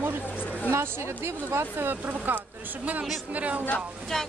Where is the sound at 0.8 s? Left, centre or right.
Right.